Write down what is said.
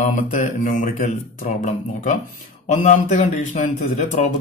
ഒന്നാമത്തെ numerical problem നോക്കാം. ഒന്നാമത്തെ കണ്ടീഷൻ അനുസരിച്ചിട്ട്.